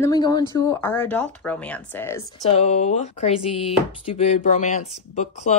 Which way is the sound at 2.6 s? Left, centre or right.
Centre.